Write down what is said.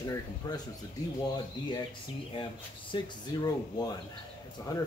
Compressor is the DeWalt DXCM 601. It's 100.